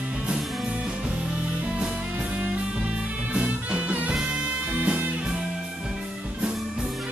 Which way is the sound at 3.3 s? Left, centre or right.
Centre.